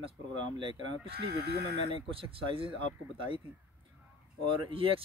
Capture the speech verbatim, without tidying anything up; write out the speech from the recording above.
Programme लेकर आया। पिछली वीडियो में मैंने कुछ एक्सरसाइजेज आपको बताई थी और ये।